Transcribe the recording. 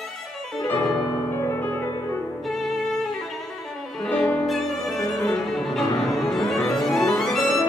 (no speech)